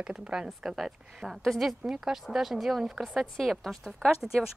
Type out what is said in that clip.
Как это правильно сказать. Да. То есть здесь, мне кажется, даже дело не в красоте, потому что каждая девушка